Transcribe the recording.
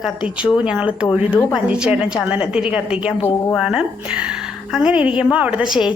കത്തിച്ചു, ഞങ്ങൾ തൊഴുതു. പഞ്ചിച്ചേട്ടൻ ചന്ദനത്തിരി കത്തിക്കാൻ പോവുകയാണ്. അങ്ങനെ ഇരിക്കുമ്പോൾ അവിടുത്തെ